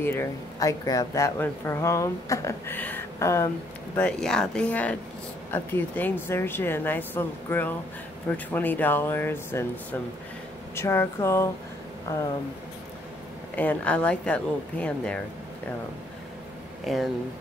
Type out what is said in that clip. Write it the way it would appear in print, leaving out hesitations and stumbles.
Heater. I grabbed that one for home. But yeah, they had a few things. There's a nice little grill for $20 and some charcoal. And I like that little pan there. And